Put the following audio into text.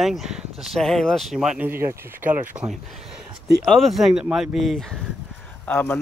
To say, hey, listen, you might need to get your gutters clean. The other thing that might be